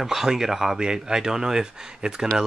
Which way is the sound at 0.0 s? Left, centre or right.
Centre.